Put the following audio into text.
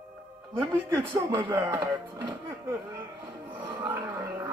Let me get some of that.